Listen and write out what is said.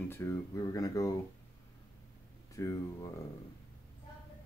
We were going to go to.